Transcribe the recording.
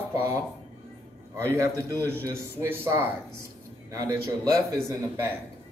Southpaw, all you have to do is just switch sides. Now that your left is in the back.